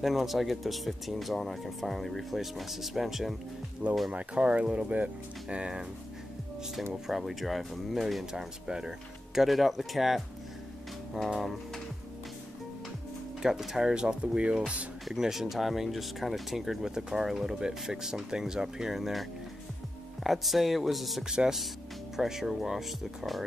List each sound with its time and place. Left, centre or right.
0.0 s speech: centre
4.1 s speech: centre
6.7 s speech: centre
11.3 s speech: centre
13.4 s speech: centre
15.0 s speech: centre
20.2 s speech: centre